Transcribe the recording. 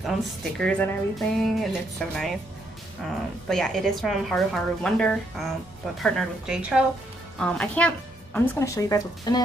Own stickers and everything, and it's so nice. But yeah, it is from Haruharu Wonder, but partnered with Jay Chou. I'm just gonna show you guys what's in it.